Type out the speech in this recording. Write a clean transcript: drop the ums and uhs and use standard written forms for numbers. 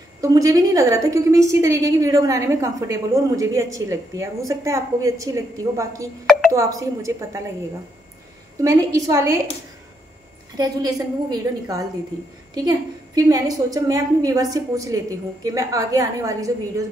तो मुझे भी नहीं लग रहा था, क्योंकि मैं इसी तरीके की वीडियो बनाने में कंफर्टेबल हूँ और मुझे भी अच्छी लगती है। हो सकता है आपको भी अच्छी लगती हो, बाकी तो आपसे ही मुझे पता लगेगा। तो मैंने इस वाले रेजुलेशन में वो वीडियो निकाल दी थी, ठीक है। फिर मैंने सोचा मैं अपने व्यूअर्स से पूछ लेती हूँ कि मैं आगे आने वाली जो वीडियोस।